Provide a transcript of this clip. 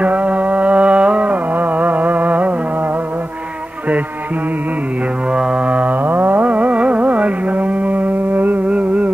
Sesi var mı?